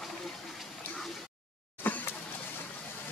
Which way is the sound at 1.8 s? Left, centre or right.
Left.